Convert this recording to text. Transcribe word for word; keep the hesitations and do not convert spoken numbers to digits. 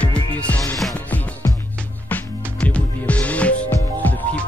It would be a song about peace. It would be a blues to the people.